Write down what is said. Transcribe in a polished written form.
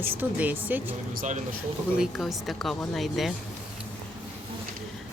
110. Велика ось така вона йде.